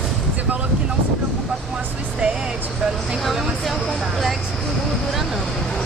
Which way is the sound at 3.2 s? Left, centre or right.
Centre.